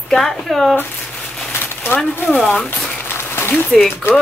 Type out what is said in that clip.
Got here unharmed. You did good.